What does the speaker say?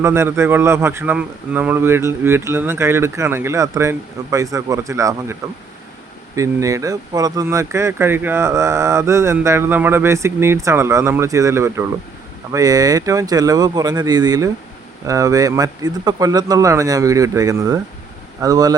നേരത്തേക്കുള്ള ഭക്ഷണം നമ്മൾ വീട്ടിൽ നിന്നും കയ്യിലെടുക്കുകയാണെങ്കിൽ അത്രയും പൈസ കുറച്ച് ലാഭം കിട്ടും. പിന്നീട് പുറത്തു നിന്നൊക്കെ കഴിക്കുക, അത് എന്തായാലും നമ്മുടെ ബേസിക് നീഡ്സ് ആണല്ലോ, അത് നമ്മൾ ചെയ്തല്ലേ പറ്റുള്ളൂ. അപ്പോൾ ഏറ്റവും ചിലവ് കുറഞ്ഞ രീതിയിൽ ഇതിപ്പോൾ കൊല്ലത്തുനിന്നുള്ളതാണ് ഞാൻ വീഡിയോ ഇട്ടേക്കുന്നത്. അതുപോലെ.